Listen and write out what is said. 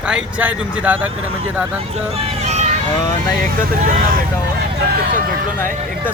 काय इच्छा आहे तुमची दादाकडे, म्हणजे दादांचं? नाही, एकदा तरी त्यांना भेटावं. प्रत्यक्षात भेटलो नाही एकदा.